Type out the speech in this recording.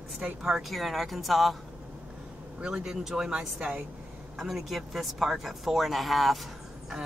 State Park here in Arkansas. Really did enjoy my stay. I'm going to give this park a 4.5.